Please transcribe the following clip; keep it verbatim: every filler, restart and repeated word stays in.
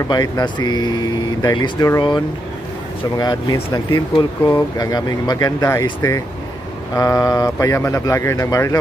Bait na si Dailis Duron, sa mga admins ng Team Kulkog, ang aming maganda este uh, payaman na vlogger ng Marilao.